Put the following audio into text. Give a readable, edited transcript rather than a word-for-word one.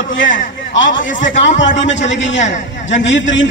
होती है, अब इस्तेहकाम पार्टी में चली गई हैं। जहांगीर तरीन।